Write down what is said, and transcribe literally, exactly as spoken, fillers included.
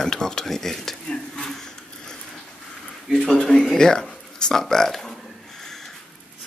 I'm twelve twenty-eight. Yeah. You're twelve twenty-eight? Yeah, it's not bad.